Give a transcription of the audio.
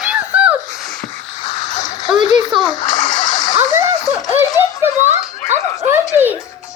Diyorsun? Ölecek tamam. Arkadaşlar, ölecekti bu ama öldü.